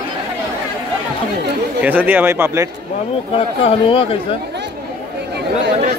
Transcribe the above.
कैसे दिया भाई पापलेट? बाबू कड़क का हलवा कैसा?